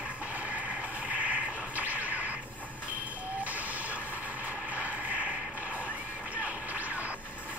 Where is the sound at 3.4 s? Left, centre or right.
Right.